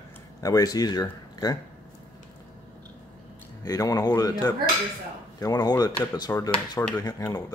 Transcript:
That way it's easier, okay? You don't want to hold it at the tip. You don't hurt yourself. You don't want to hold it at the tip. It's hard to handle.